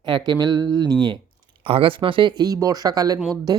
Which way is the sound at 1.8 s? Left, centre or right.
Right.